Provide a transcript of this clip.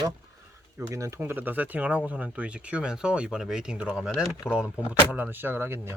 여기는 통들에다 세팅을 하고서는 또 이제 키우면서 이번에 mating 들어가면은 돌아오는 봄부터 산란을 시작을 하겠네요.